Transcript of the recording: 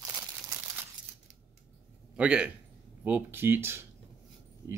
Okay, Vulpikeet.